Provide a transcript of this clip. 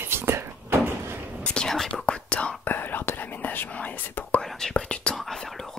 Vide. Ce qui m'a pris beaucoup de temps lors de l'aménagement et c'est pourquoi j'ai pris du temps à faire le.